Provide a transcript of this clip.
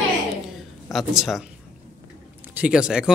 আচ্ছা ঠিক আছে, এখন।